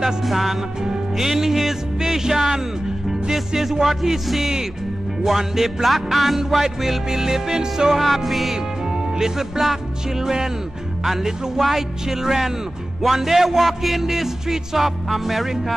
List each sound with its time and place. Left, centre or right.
0.2 s music: centre
3.1 s speech: centre
3.8 s music: centre
5.9 s music: centre
8.0 s music: centre
8.9 s music: centre
15.0 s music: centre